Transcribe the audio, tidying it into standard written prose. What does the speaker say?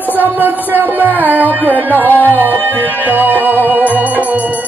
कसम से मैं अब ना पीता।